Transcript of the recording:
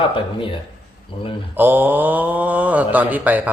ไปหม้องนี้แหละหม้องนึงนะ อ๋อ ตอนที่ไป